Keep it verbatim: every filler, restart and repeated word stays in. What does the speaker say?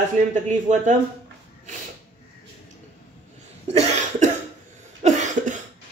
सांस लेने में तकलीफ हुआ तब।